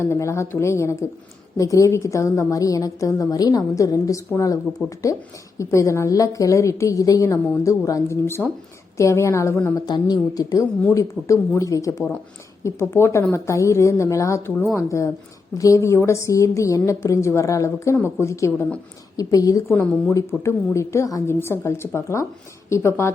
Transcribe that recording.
அந்த மிளகாத்தூளே எனக்கு இந்த கிரேவிக்கு தகுந்த மாதிரி எனக்கு தகுந்த மாதிரி நான் வந்து 2 ஸ்பூன் அளவுக்கு போட்டுட்டு இப்போ இதை நல்லா கிளறிட்டு இதையும் நம்ம வந்து ஒரு 5 நிமிஷம் தேவையான அளவு நம்ம தண்ணி ஊற்றிட்டு மூடி போட்டு மூடி வைக்க போகிறோம். இப்போ போட்ட நம்ம தயிர் இந்த மிளகாத்தூளும் அந்த கிரேவியோடு சேர்ந்து எண்ணெய் பிரிஞ்சு வர்ற அளவுக்கு நம்ம கொதிக்க விடணும். இப்போ இதுக்கும் நம்ம மூடி போட்டு மூடிட்டு 5 நிமிஷம் கழித்து பார்க்கலாம். இப்போ.